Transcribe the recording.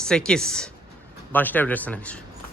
8. Başlayabilirsin Emir.